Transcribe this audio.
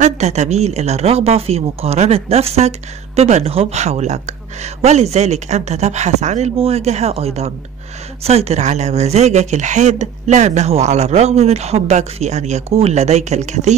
أنت تميل إلى الرغبة في مقارنة نفسك بمن هم حولك، ولذلك أنت تبحث عن المواجهة أيضا. سيطر على مزاجك الحاد، لأنه على الرغم من حبك في أن يكون لديك الكثير.